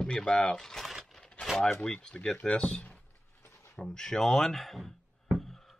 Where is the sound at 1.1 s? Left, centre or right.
Centre.